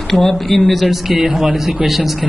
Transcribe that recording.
तो आप इन रिजल्ट्स के हवाले से क्वेश्चंस करें।